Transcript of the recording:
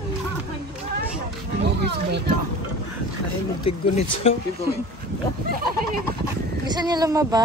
Lumabas bata. Narinig gunit siya. Gusto niya lumabas?